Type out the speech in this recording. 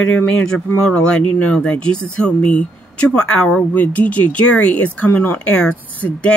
Radio manager promoter letting you know that Jesus Healed Me Triple Hour with DJ Jerry is coming on air today.